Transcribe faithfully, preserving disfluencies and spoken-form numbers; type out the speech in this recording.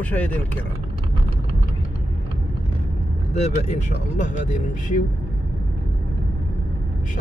مشاهدينا الكرام، دابا ان شاء الله غادي نمشيو.